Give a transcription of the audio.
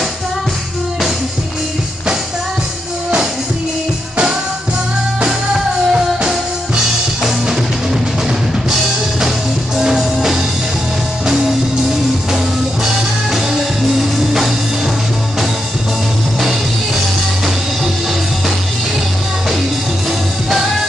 Tak ku dekati, tak ku atasi. Oh, oh. Aku jatuh cinta, kini kau I love you. Inilah kisahku, inilah hidupku.